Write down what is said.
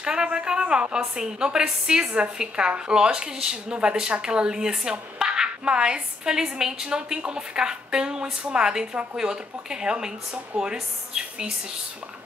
Carnaval é carnaval. Então, assim, não precisa ficar. Lógico que a gente não vai deixar aquela linha assim, ó, pá! Mas, felizmente, não tem como ficar tão esfumada entre uma cor e outra, porque realmente são cores difíceis de esfumar.